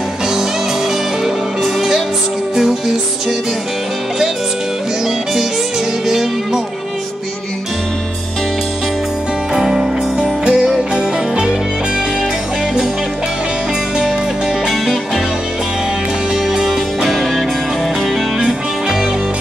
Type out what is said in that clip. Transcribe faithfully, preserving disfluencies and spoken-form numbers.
Kiepski byłby z ciebie, kiepski byłby z ciebie mąż, Billy. Hej.